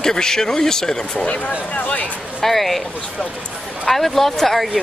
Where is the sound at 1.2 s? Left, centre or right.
Left.